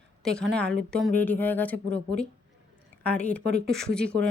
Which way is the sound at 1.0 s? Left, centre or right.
Centre.